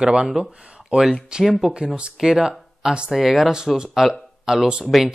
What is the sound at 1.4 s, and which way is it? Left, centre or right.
Speech, centre.